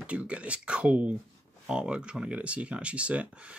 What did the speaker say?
Do get this cool artwork, trying to get it so you can actually see it.